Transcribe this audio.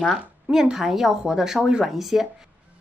呢，面团要和的稍微软一些。